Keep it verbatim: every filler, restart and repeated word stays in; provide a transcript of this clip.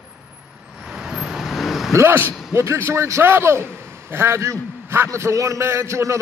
Lust will get you in trouble and have you hopping from one man to another.